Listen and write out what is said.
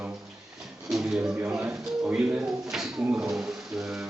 Uwielbione, o ile umrą w